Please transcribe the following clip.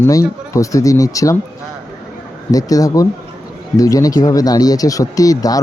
জন্যই প্রস্তুতি নিচ্ছিলাম। দেখতে থাকুন দুজনে কিভাবে দাঁড়িয়ে আছে, সত্যিই দারুণ।